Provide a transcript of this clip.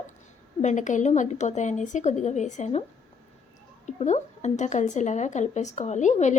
బెండకాయలు మగ్గిపోతాయి అనేసి కొద్దిగా వేసాను. ఇప్పుడు అంతా కలిసేలాగా కలిపేసుకోవాలి.